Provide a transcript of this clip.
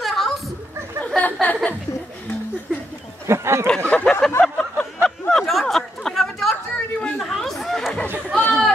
The house? Doctor? Do we have a doctor anywhere in the house?